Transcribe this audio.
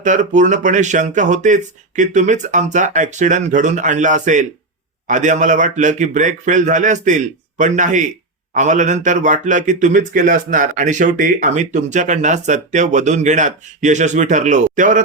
तर पूर्णपणे शंका होतेच की तुम्हीच आमचा ॲक्सिडेंट घडून आणला असेल. आधी आम्हाला वाटलं की ब्रेक फेल झाले असतील, पण नाही. आम्हाला नंतर वाटलं की तुम्हीच केलं असणार आणि शेवटी आम्ही तुमच्याकडनं सत्य वधून घेण्यात यशस्वी ठरलो. त्यावर.